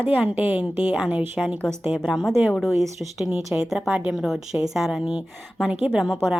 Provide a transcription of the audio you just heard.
అది అంటే ఏంటి అనే విషయానికి వస్తే బ్రహ్మదేవుడు ఈ సృష్టిని చైత్రపాడ్యం రోజు చేశారని మనకి బ్రహ్మపురాణం.